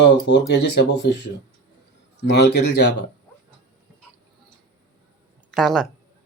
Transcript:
4 kgs above fish, 4 కేజీల చేప. తల.